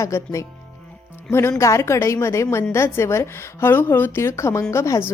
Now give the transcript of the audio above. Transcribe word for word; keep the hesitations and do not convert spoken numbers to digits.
लागत नाही. म्हणून गार कढईमध्ये मंद आचेवर हळूहळू तीळ खमंग भाजून.